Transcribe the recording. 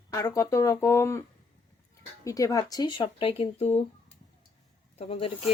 আরো কত রকম পিঠে ভাজছি, সবটাই কিন্তু তোমাদেরকে।